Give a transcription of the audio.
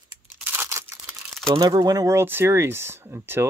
They'll never win a World Series until